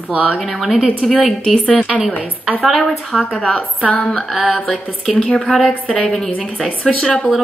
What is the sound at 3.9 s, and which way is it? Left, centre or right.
Speech, left.